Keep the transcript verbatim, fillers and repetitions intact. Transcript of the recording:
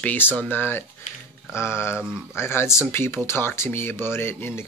Base on that. Um, I've had some people talk to me about it in the